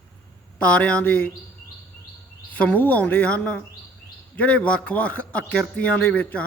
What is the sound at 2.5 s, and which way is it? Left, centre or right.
A man's voice, centre.